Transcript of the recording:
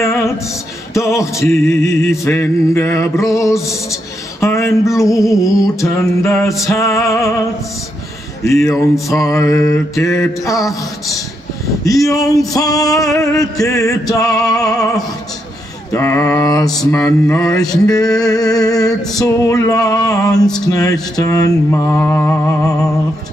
Doch tief in der Brust ein blutendes Herz. Jungvolk, gebt Acht, Jungvolk, gebt Acht, dass man euch nicht zu Landsknechten macht.